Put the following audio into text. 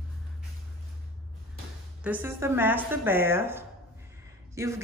This is the master bath. You've